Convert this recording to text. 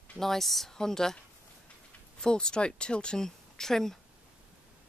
Nice Honda 4-stroke tilt and trim.